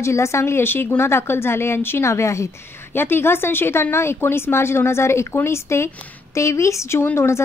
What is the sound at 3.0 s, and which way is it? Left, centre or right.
A woman's voice, left.